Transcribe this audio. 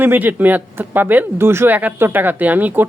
Limited মেয়াদ পাবেন 271 টাকাতে। আমি।